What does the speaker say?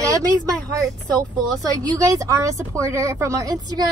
That makes my heart so full. So if you guys are a supporter from our Instagram,